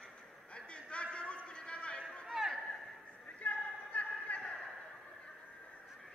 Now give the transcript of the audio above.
Альбин, даже ручку не давай.